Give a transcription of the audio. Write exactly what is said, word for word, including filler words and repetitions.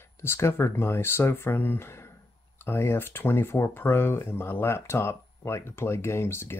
Discovered my Sofirn I F twenty-four Pro and my laptop like to play games together.